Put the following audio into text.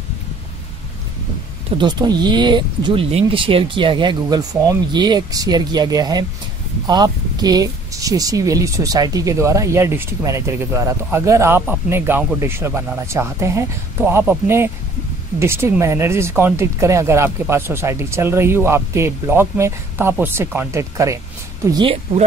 तो दोस्तों ये जो लिंक शेयर किया गया है गूगल फॉर्म, ये एक शेयर किया गया है आपके CC valley society के द्वारा या डिस्ट्रिक्ट मैनेजर के द्वारा। तो अगर आप अपने गांव को डिजिटल बनाना चाहते हैं तो आप अपने डिस्ट्रिक्ट मैनेजर से कांटेक्ट करें। अगर आपके पास सोसाइटी चल रही हो आपके ब्लॉक में तो आप उससे कांटेक्ट करें। तो ये पूरा।